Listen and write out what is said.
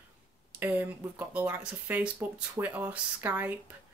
We've got the likes of Facebook, Twitter, Skype.